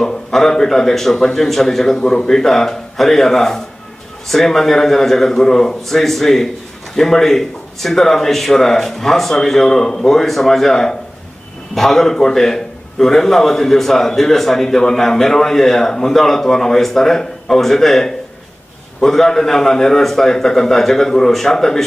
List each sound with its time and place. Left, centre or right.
0.0 s a man's voice: centre